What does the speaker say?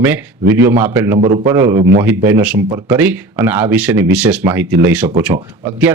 તમે વિડીયોમાં આપેલ નંબર ઉપર મોહિતભાઈનો સંપર્ક કરી અને આ વિશેની વિશેષ માહિતી લઈ શકો છો. અત્યારે.